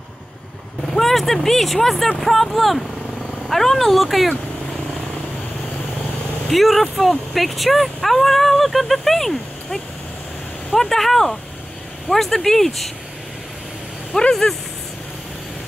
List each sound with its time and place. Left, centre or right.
0.9 s speech: centre
6.5 s speech: centre
14.1 s speech: left